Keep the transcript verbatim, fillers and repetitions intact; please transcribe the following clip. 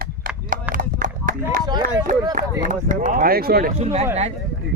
हा एक शॉट आहे.